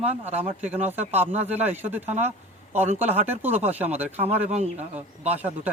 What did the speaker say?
আর আমার ঠিকানা আছে পাবনা জেলা ঈশ্বরদী থানা অরণকোলা হাটের পূর্ব পাশে আমাদের খামার এবং বাসা দুটো।